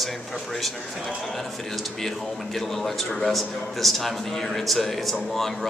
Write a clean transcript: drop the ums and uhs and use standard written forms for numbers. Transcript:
Same preparation, everything like that. The benefit is to be at home and get a little extra rest this time of the year. It's a long run.